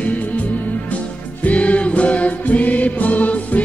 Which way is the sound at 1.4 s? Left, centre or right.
Left.